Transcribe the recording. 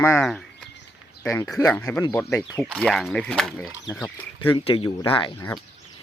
มา แต่งเครื่องให้มันบดได้ทุกอย่างเลยพี่น้องเลยนะครับ ถึงจะอยู่ได้นะครับ